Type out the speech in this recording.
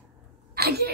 I